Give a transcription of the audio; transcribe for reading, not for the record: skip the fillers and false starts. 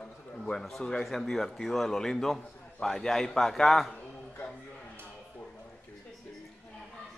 Bueno, estos guys se han divertido de lo lindo. Para allá y para acá.